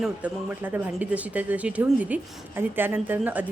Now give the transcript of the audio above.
नव्हतं. मग म्हटलं आता भांडी जशी त्या तशी ठेवून दिली आणि त्यानंतर.